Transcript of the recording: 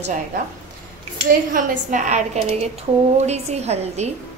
जाएगा। फिर हम इसमें ऐड करेंगे थोड़ी सी हल्दी।